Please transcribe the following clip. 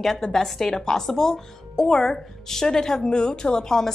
Get the best data possible, or should it have moved to La Palma?